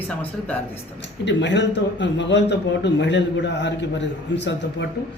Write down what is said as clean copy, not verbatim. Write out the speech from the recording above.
సమస్యలకు దారితీస్తున్నాయి. అంటే మహిళలతో, మగవాళ్ళతో పాటు మహిళలు కూడా ఆరోగ్యపరమైన అంశాలతో పాటు.